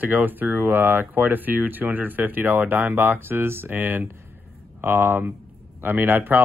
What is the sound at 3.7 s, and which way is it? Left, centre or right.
Speech, right.